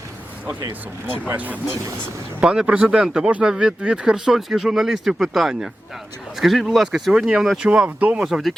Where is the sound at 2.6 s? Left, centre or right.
Centre.